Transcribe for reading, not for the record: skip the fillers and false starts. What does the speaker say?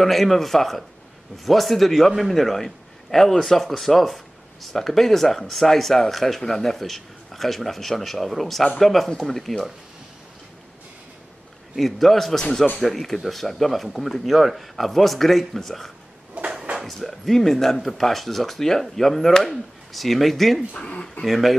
אימה ופחד. וואס איז דער ימים נוראים? אלא סוף כל סוף, ס'איז טאקע ביידע זאכן, סיי ס'איז א חשבון הנפש, א חשבון אויפן שנה שעברה, און ס'איז א הקדמה אויפן קומענדיגן יאר. איז דאס וואס מען זאגט דער עיקר, דאס איז א הקדמה אויפן קומענדיגן יאר, אויף וואס גרייט מען זיך? איז ווי מען נעמט בפשטות זאגסטו יא, ימים נוראים, ס'איז ימי דין, ימי.